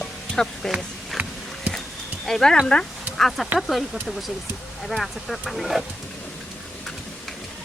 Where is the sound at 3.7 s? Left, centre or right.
Centre.